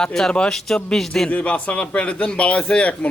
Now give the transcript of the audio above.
বাচ্চার বয়স 24 দিন। যে বাচ্চাটা পেটে দেন বাড়াইছে এক মণ।